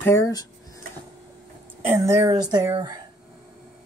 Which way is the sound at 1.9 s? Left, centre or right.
Centre.